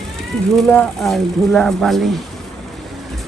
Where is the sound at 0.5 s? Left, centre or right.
Centre.